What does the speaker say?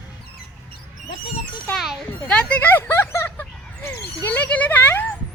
ગતિ ગતિ થાય. ગતિ ગતિ ગીલી ગીલી થાય.